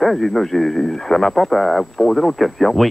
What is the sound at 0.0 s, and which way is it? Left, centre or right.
Speech, centre.